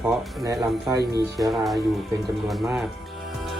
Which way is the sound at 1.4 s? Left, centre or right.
Centre.